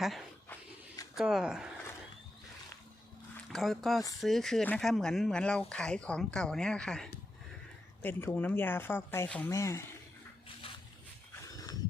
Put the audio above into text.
ก็ เขาก็ซื้อคืนนะคะ เหมือนเราขายของเก่าเนี่ยค่ะ เป็นถุงน้ำยาฟอกไตของแม่